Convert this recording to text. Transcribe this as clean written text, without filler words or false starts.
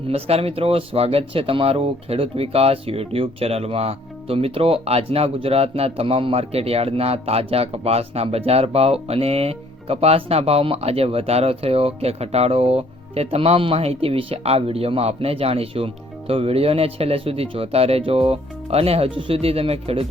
નમસ્કાર મિત્રો, સ્વાગત છે તમારું ખેડૂત વિકાસ યુટ્યુબ ચેનલમાં. તો મિત્રો, આજના ગુજરાતના તમામ માર્કેટ યાર્ડના તાજા કપાસના બજાર ભાવ અને કપાસના ભાવમાં આજે વધારો થયો કે ઘટાડો, તે તમામ માહિતી વિશે આ વિડીયોમાં આપણે જાણીશું. તો વિડીયોને છેલ્લે સુધી જોતા રહેજો અને હજુ સુધી તમે ખેડૂત